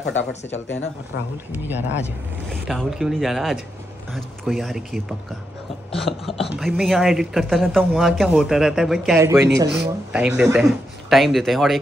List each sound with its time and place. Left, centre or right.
0.0 s speech: left
1.5 s speech: centre